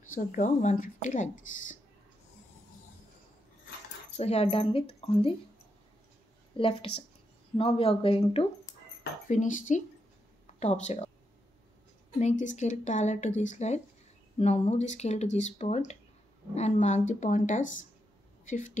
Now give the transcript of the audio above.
So draw 150 like this. So here done with on the left side. Now we are going to finish the top side. Make the scale parallel to this line. Now move the scale to this point and mark the point as 50.